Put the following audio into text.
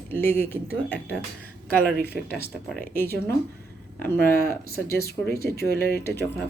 লেগে কিন্তু একটা কালার ইফেক্ট আসতে পারে। এই জন্য আমরা সাজেস্ট করি যে জুয়েলারিটা যখন